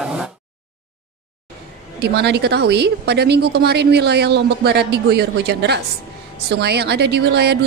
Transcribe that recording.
Di mana diketahui, pada minggu kemarin wilayah Lombok Barat diguyur hujan deras. Sungai yang ada di wilayah